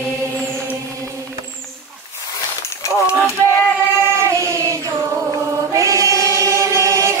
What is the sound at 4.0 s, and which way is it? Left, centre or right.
Choir, right.